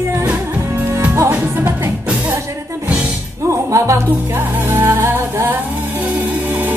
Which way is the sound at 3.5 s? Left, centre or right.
Right.